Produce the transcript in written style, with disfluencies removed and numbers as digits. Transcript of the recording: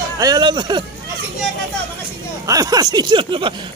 Ay, alam. Mga senior na to, mga senior. Ay, mga senior na ba?